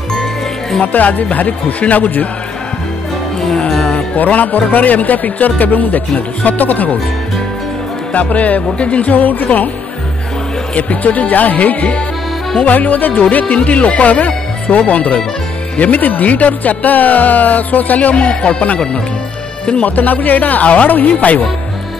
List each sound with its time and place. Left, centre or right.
0.1 s music: centre
0.9 s speech: left
3.3 s music: centre
4.2 s speech: left
8.1 s speech: left
10.7 s speech: left
19.8 s speech: left